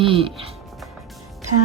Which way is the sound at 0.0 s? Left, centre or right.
Centre.